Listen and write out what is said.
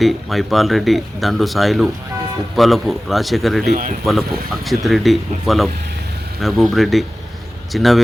మైపాల్ రెడ్డి, దండు సాయిలు, ఉప్పలపు రాజశేఖర్ రెడ్డి, ఉప్పలపు అక్షిత్ రెడ్డి, ఉప్పల మహబూబ్ రెడ్డి, చిన్న.